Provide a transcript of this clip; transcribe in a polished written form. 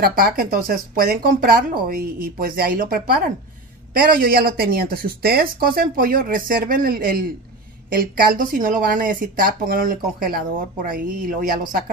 Pak, entonces pueden comprarlo y pues de ahí lo preparan. Pero yo ya lo tenía. Entonces, si ustedes cocen pollo, reserven el caldo si no lo van a necesitar, pónganlo en el congelador por ahí y luego ya lo sacan.